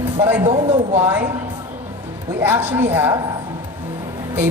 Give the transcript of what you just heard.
But I don't know why we actually have a